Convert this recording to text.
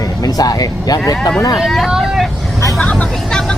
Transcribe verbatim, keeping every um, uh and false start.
Mensahe. Yan, rekta mo na. Mayor! Ay, baka makita.